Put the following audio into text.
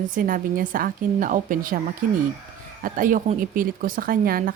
Sinabi niya sa akin na open siya makinig at ayokong ipilit ko sa kanya na.